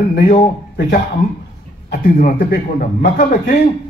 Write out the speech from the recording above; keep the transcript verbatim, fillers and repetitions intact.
Ne yo pe cha am ating dino te pe ko na maka making.